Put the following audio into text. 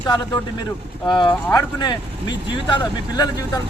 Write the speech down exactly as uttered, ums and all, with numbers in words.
జీవితాలతోటి మీరు ఆ, ఆడుకునే మీ జీవితాలు, మీ పిల్లల జీవితాలు.